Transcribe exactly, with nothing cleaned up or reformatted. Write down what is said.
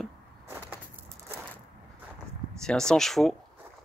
C'est un cent chevaux.